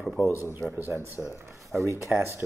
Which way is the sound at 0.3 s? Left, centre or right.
Right.